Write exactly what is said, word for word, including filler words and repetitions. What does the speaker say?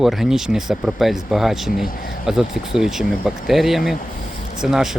Органічний сапропель збагачений азотфіксуючими бактеріями. Це наше.